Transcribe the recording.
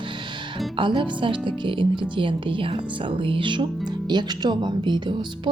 Але все ж таки інгредієнти я залишу. Якщо вам відео сподобалося,